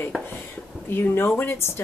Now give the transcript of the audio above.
You know when it's done.